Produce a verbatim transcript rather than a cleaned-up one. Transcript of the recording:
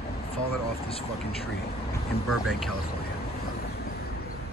Falling off this fucking tree in Burbank, California.